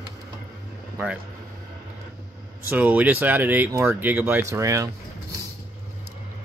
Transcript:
All right. So we just added 8 more gigabytes of RAM.